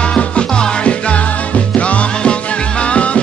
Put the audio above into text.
Party doll, come along and be my.